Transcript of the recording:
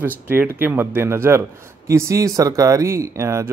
State के मद्देनज़र किसी सरकारी जो।